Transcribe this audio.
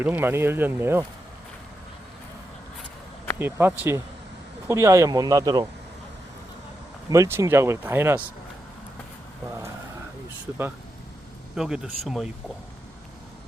유룩 많이 열렸네요. 이 밭이 풀이 아예 못 나도록 멀칭 작업을 다 해놨습니다. 와, 이 수박 여기도 숨어 있고.